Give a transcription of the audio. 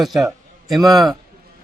એમાં.